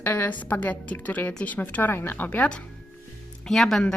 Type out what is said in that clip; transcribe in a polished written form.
Spaghetti, które jedliśmy wczoraj na obiad. Ja będę